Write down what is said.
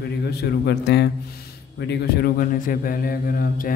Video को शुरू करते हैं। वीडियो को शुरू करने से पहले अगर आप